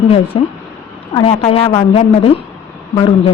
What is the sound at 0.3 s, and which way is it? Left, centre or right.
A woman's voice, left.